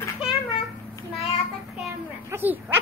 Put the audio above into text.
Camera. Smile at the camera. Rocky, Rocky.